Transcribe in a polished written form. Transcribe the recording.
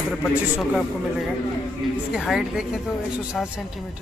2500 का आपको मिलेगा। इसकी हाइट देखें तो 107 सेंटीमीटर।